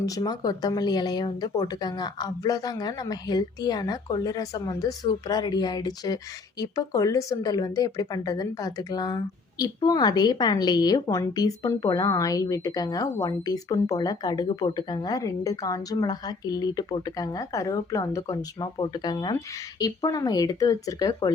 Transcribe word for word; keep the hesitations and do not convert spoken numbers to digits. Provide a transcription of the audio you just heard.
கொஞ்சமாக கொத்தமல்லி இலையை வந்து போட்டுக்கோங்க. அவ்வளோதாங்க, நம்ம ஹெல்த்தியான கொள்ளு ரசம் வந்து சூப்பராக ரெடி ஆயிடுச்சு. இப்போ கொள்ளு சுண்டல் வந்து எப்படி பண்ணுறதுன்னு பார்த்துக்கலாம். இப்போ அதே பேன்லேயே ஒன் டீஸ்பூன் போல் ஆயில் விட்டுக்கோங்க. ஒன் டீஸ்பூன் போல் கடுகு போட்டுக்கோங்க. ரெண்டு காஞ்ச மிளகா கிள்ளிட்டு போட்டுக்கோங்க. கருவேப்பிலை வந்து கொஞ்சமாக போட்டுக்கோங்க. இப்போ நம்ம எடுத்து வச்சுருக்க கொள்ளு.